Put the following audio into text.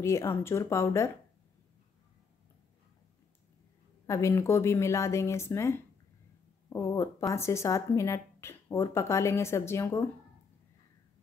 ये आमचूर पाउडर। अब इनको भी मिला देंगे इसमें और 5 से 7 मिनट और पका लेंगे सब्जियों को।